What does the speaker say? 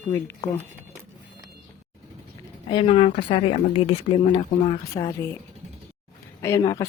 Liquid ko. Ayan mga kasari, magdi-display muna ako mga kasari. Ayan mga kasari.